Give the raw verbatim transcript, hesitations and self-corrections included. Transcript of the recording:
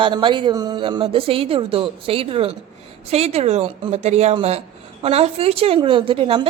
அந்த மாதிரி இது நம்ம வந்து செய்துடுதோம் செய்துடுறோம் செய்துடுறோம் நம்ம தெரியாமல். ஆனால் ஃப்யூச்சருங்கிறது வந்துட்டு நம்ம.